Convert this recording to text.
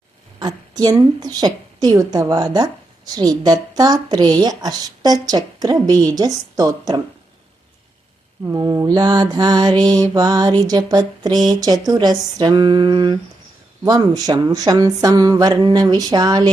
ಅತ್ಯಂತ ಶಕ್ತಿಯುತವಾದ ಶ್ರೀ ದತ್ತಾತ್ರೇಯ ಅಷ್ಟಚಕ್ರ ಬೀಜ ಸ್ತೋತ್ರಂ. ಮೂಲಾಧಾರೇ ವಾರಿಜಪತ್ರೆ ಚತುರಸ್ರಂ ವಂಶಂ ಶಂಸಂ ವರ್ಣವಿಶಾಲೆ.